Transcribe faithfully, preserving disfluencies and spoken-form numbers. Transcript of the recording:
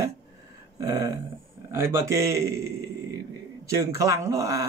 ហើយបើគេជើងខ្លាំងនោះ។